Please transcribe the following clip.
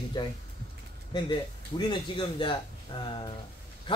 진짜. 근데 우리는 지금 이제.